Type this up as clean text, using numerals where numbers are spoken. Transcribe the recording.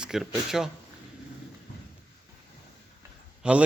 З кирпича. Але